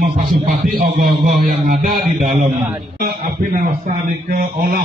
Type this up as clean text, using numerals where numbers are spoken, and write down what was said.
Pasupati ogoh-ogoh yang ada di dalam. Api nawasta nika olah.